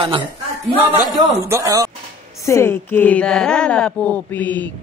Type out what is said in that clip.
Nueva York. Se quedará la Popi.